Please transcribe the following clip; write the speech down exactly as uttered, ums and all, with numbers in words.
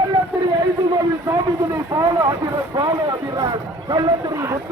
கள்ளத்திரி ஐந்து கோவில் சாமி துணை பால அதிரன் பால அதிரன் கள்ளத்திரி.